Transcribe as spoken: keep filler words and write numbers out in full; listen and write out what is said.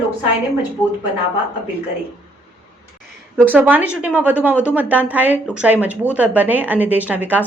લોકશાહીને મજબૂત બનાવવા અપીલ કરી. લોકસભાની ચૂંટણીમાં વધુમાં વધુ મતદાન થાય, લોકશાહી મજબૂત બને અને દેશના વિકાસ.